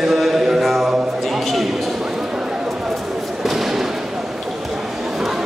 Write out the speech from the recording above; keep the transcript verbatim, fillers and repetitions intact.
You're now D Q'd.